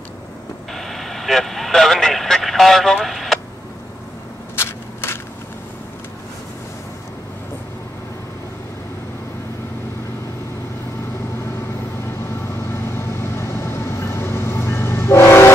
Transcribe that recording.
It's 76 cars, over.